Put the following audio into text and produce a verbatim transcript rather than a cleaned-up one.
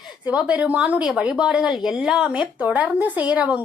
சிவபெருமானுடைய வழிபாடுகள் எல்லாமே தொடர்ந்து செய்யறவங்க.